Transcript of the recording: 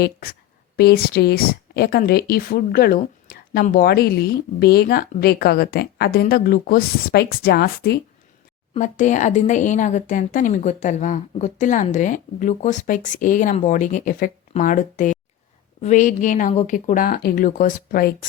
Cakes, pastries. ಯಾಕಂದರೆ ಈ ಫುಡ್ಗಳು ನಮ್ಮ ಬಾಡೀಲಿ ಬೇಗ ಬ್ರೇಕ್ ಆಗುತ್ತೆ. ಅದರಿಂದ ಗ್ಲೂಕೋಸ್ ಸ್ಪೈಕ್ಸ್ ಜಾಸ್ತಿ. ಮತ್ತು ಅದರಿಂದ ಏನಾಗುತ್ತೆ ಅಂತ ನಿಮಗೆ ಗೊತ್ತಲ್ವಾ? ಗೊತ್ತಿಲ್ಲ ಅಂದರೆ ಗ್ಲೂಕೋಸ್ ಸ್ಪೈಕ್ಸ್ ಹೇಗೆ ನಮ್ಮ ಬಾಡಿಗೆ ಎಫೆಕ್ಟ್ ಮಾಡುತ್ತೆ, ವೆಯ್ಟ್ ಗೇನ್ ಆಗೋಕ್ಕೆ ಕೂಡ ಈ ಗ್ಲೂಕೋಸ್ ಸ್ಪೈಕ್ಸ್.